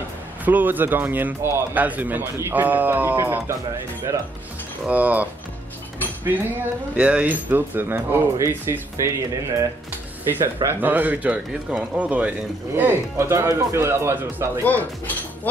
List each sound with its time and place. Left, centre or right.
0.5 s speech: right
4.1 s speech: right
4.8 s speech: right
8.4 s speech: right
10.3 s speech: right
13.2 s speech: right
14.6 s speech: left